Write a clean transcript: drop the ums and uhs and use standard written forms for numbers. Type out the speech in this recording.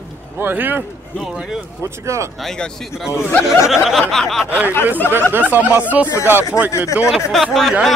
Right here? No, right here. What you got? I ain't got shit, but I know. Hey, listen, that's how my sister got pregnant, doing it for free. I ain't